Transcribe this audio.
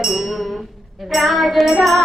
Raja.